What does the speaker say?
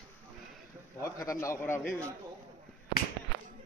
बहुत खतरनाक हो रहा भाई।